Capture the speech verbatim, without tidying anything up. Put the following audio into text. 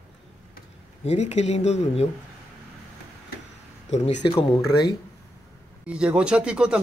Mire qué lindo durmió. Dormiste como un rey. Y llegó Chatico también.